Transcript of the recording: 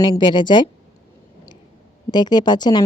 অনেক বেড়ে যায়। দেখতে পাচ্ছেন আমি।